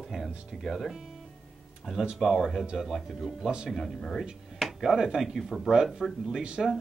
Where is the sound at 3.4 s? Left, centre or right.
Centre.